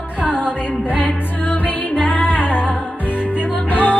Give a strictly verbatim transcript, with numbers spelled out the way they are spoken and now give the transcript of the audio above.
Coming back to me now. There were